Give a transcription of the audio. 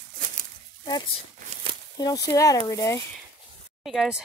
You don't see that every day. Hey guys.